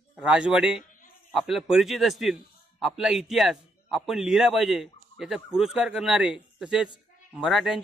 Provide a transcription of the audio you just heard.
राजवाडे आपल्याला परिचित असतील, आपला इतिहास आपण लिहिला पाहिजे याचा पुरस्कार करणारे, तसेच मराठ्यांचे.